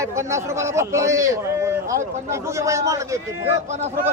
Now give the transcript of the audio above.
50 रुपयाला भोपळा आहे. 50 रुपये. 50 रुपये.